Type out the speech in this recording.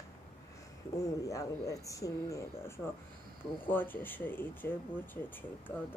牧羊人轻蔑地说：“不过只是一只不值钱的。”